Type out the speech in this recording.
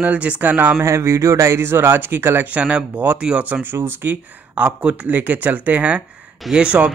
जिसका नाम है वीडियो डायरीज और आज की कलेक्शन है बहुत ही ऑसम शूज़ की, आपको लेके चलते हैं। ये शॉप।